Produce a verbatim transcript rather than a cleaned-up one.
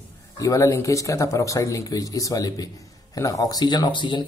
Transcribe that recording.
ये वाला लिंकेज क्या था, परऑक्साइड लिंकेज इस वाले पे है ना, ऑक्सीजन ऑक्सीजन।